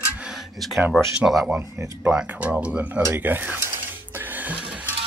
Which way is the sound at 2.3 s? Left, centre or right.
Centre.